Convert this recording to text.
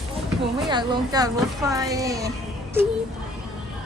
หนูไม่อยากลงจากรถไฟ